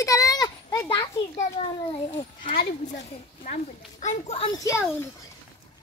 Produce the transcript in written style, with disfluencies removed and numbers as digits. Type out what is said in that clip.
খালি বুঝাতে নাম বলে। আমি।